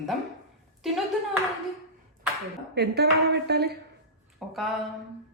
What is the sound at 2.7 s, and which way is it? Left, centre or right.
Speech, right.